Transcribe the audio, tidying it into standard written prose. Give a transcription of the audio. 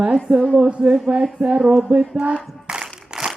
Весело живеться, роби так.